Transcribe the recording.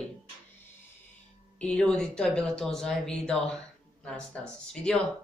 I ljudi, to je bilo to za ovaj video. Nadam se da vam se svidio.